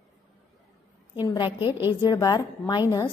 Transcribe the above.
In bracket AZ bar minus.